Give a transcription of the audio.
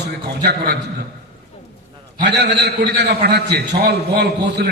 কবজা করার জন্য হাজার হাজার কোটি টাকা পাঠাচ্ছে, ছল বল কৌশলে।